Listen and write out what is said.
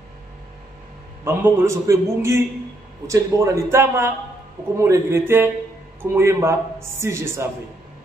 Bambongo nyonso mpe ebungi, otie liboko na litama, okomi oregretter, komoyemba "Si je savais".